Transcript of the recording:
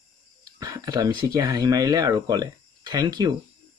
এটা মিচিকীয়া হাঁহি মাৰিলে আৰু ক'লে, "Thank you."